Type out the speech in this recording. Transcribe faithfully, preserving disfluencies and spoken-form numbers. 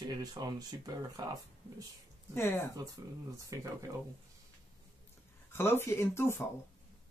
Series gewoon super gaaf. Dus Ja, ja. dat, dat vind ik ook heel... Geloof je in toeval?